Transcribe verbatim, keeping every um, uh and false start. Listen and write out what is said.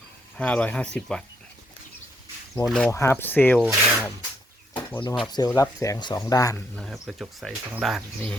ห้าร้อยห้าสิบ วัตต์ Mono half cell นะครับ Mono half cell รับแสงสองด้านนะครับ กระจกใสสองด้านนี่